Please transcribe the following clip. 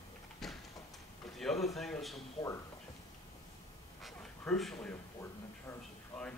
But the other thing that's important, crucially important in terms of trying